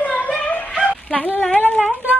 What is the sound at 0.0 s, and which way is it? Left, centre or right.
Music, left.